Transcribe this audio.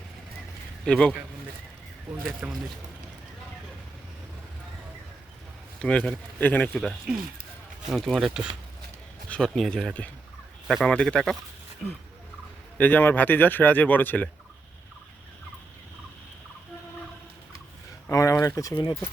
এবং ওই যে একটা মন্দির। তুমি এখানে এখানে একটু দাও, আমি তোমার একটা শট নিয়ে যাই আগে। তাকাও, আমার দিকে তাকাও। এই যে আমার ভাতিজা সিরাজের বড় ছেলে। আমার একটা ছবি নাও তো।